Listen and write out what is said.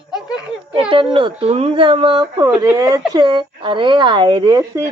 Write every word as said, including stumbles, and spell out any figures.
এটা নতুন জামা পরেছে। আরে আয়রে।